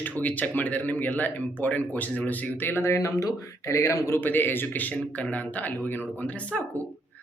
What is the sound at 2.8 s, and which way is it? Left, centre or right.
Speech, left.